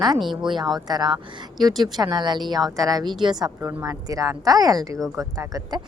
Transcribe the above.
ನೀವು ಯಾವ ಥರ ಯೂಟ್ಯೂಬ್ ಚಾನಲಲ್ಲಿ ಯಾವ ಥರ ವೀಡಿಯೋಸ್ ಅಪ್ಲೋಡ್ ಮಾಡ್ತೀರಾ ಅಂತ ಎಲ್ರಿಗೂ ಗೊತ್ತಾಗುತ್ತೆ.